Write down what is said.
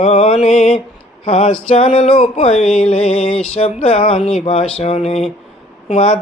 हास्यान लोपविले शब्द आणि भाषणे.